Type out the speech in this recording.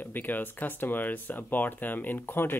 because customers bought them in quantity.